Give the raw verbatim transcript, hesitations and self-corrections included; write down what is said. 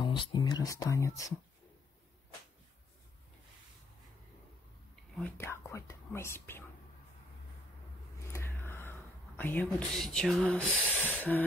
Он с ними расстанется. Вот так вот мы спим. А я вот сейчас.